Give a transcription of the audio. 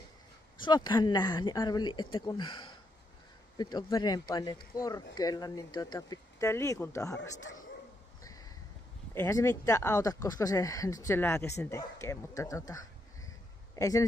Suophan nähdä, niin arvelin, että kun nyt on verenpaineet korkealla, niin pitää liikuntaa harrastaa. Eihän se mitään auta, koska se nyt se lääke sen tekee, mutta ei se nyt.